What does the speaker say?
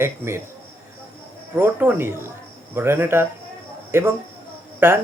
একমির, প্রোটোনিল, রেনেটার এবং।